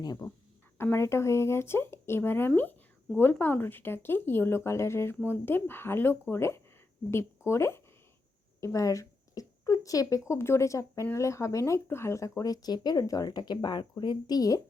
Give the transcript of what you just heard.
নেব। আমার এটা হয়ে গেছে। এবার আমি গোল পাউরুটিটাকে ইয়েলো কালারের মধ্যে ভালো করে ডিপ করে এবার একটু চেপে, খুব জোরে চাপবেন নাহলে হবে না, একটু হালকা করে চেপে জলটাকে বার করে দিয়ে।